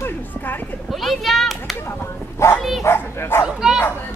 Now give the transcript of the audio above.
Olivia! Oli! Lungo!